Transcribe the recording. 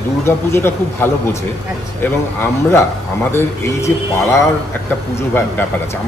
দুর্গাপুজোটা খুব ভালো বোঝে এবং আমরা আমাদের এই যে পাড়ার একটা পুজো ব্যাপার আছে।